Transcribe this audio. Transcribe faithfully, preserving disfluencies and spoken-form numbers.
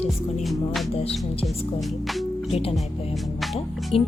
చేసుకొని, అమ్మవారి దర్శనం చేసుకొని రిటర్న్ అయిపోయామన్నమాట.